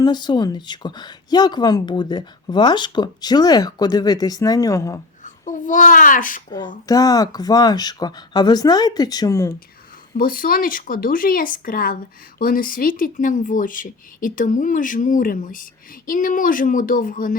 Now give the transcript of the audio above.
На сонечко. Як вам буде? Важко чи легко дивитись на нього? Важко. Так, важко. А ви знаєте чому? Бо сонечко дуже яскраве, воно світить нам в очі, і тому ми жмуримось і не можемо довго на